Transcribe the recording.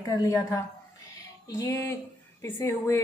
कर लिया था। ये पिसे हुए।